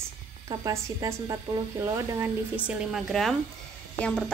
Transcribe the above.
Kapasitas 40 kilo dengan divisi 5 gram. Yang pertama.